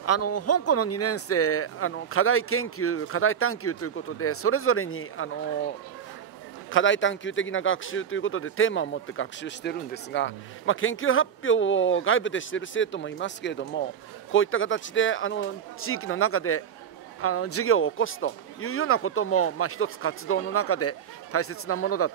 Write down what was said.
本校の2年生、課題研究、課題探究ということで、それぞれに課題探究的な学習ということでテーマを持って学習してるんですが、研究発表を外部でしている生徒もいますけれども、こういった形で地域の中で授業を起こすというようなことも、一つ活動の中で大切なものだと。